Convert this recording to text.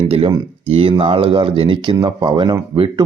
എങ്കിലും ഈ നാളുകാർ ജനിക്കുന്ന ഭവനം വിട്ടു.